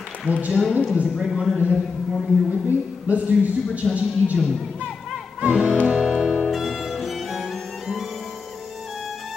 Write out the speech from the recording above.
Well, gentlemen, it was a great honor to have you performing here with me. Let's do Super Chachi E. Jones.